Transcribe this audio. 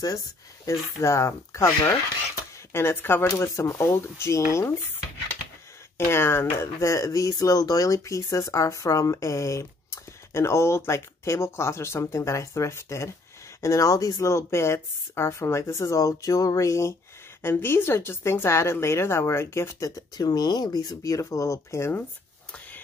This is the cover, and it's covered with some old jeans. And these little doily pieces are from an old like tablecloth or something that I thrifted. And then all these little bits are from like, this is all jewelry. And these are just things I added later that were gifted to me, these beautiful little pins.